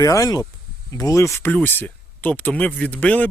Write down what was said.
Реально були в плюсі. Тобто ми б відбили.